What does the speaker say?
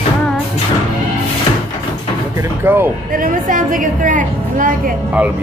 Look at him go. That almost sounds like a threat. I like it. I'll be